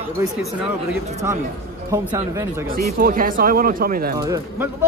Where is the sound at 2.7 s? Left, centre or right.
Right.